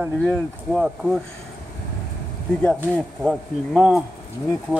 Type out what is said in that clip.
L'huile, trois couches, dégarnir tranquillement, nettoyer.